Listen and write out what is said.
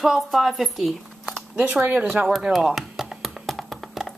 12550. This radio does not work at all.